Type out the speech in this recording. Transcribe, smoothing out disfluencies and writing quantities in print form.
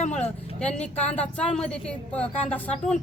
त्यामुळं त्यांनी कांदा चाळमध्ये ते कांदा साठवून.